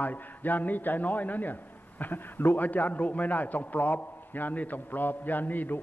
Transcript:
ยานนี้ใจน้อยนะเนี่ย ดุอาจารย์ดุไม่ได้ต้องปลอบยานนี้ต้องปลอบยานนี้ดุ